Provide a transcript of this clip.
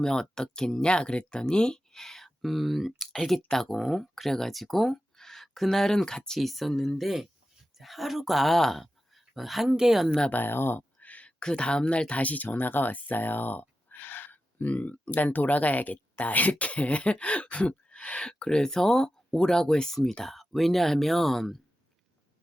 어떻겠냐 그랬더니 알겠다고 그래가지고 그날은 같이 있었는데 하루가 한계였나 봐요. 그 다음날 다시 전화가 왔어요. 난 돌아가야겠다 이렇게. 그래서 오라고 했습니다. 왜냐하면